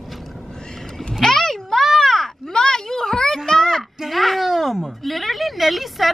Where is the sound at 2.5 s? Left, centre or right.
Centre.